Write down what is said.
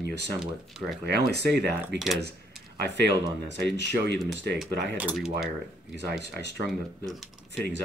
You assemble it correctly. I only say that because I failed on this. I didn't show you the mistake, but I had to rewire it because I strung the fittings up.